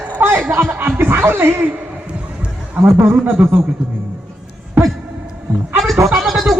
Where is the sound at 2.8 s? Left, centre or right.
Right.